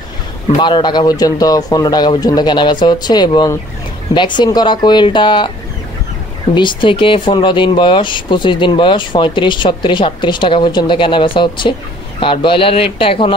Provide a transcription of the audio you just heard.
12 টাকা পর্যন্ত, 15 টাকা পর্যন্ত কেনা বেচা হচ্ছে। এবং ভ্যাকসিন করা কোয়েলটা 20 থেকে 15 দিন বয়স, 25 দিন বয়স, 35, 36, 38 টাকা পর্যন্ত কেনা বেচা হচ্ছে। আর ব্রয়লার রেটটা এখন